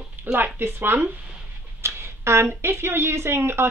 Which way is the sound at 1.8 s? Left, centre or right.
Right.